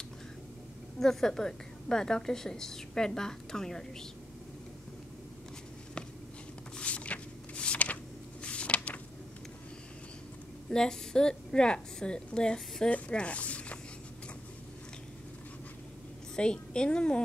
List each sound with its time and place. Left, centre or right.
0.9 s a woman's voice: centre
6.8 s a sound: left
10.7 s a woman's voice: centre
16.3 s a woman's voice: centre